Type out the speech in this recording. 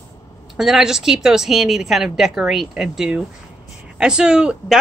And then I just keep those handy to kind of decorate and do. And so